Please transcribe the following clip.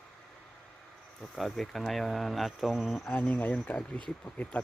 So kaagri ka ngayon atong ani ngayon kaagri, ipakita.